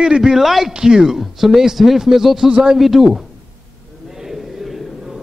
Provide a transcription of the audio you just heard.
To be like you. Zunächst hilf mir, so zu sein wie du.